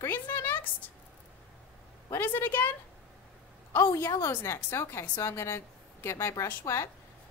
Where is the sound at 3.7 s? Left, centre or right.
Left.